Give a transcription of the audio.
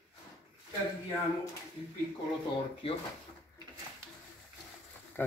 Tagliamo il piccolo torchio.